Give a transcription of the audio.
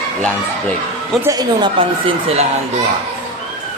Lunch break. Unsa inyong napansin sila ang duha?